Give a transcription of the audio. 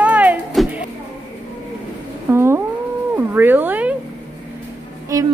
Guys. Oh, really? In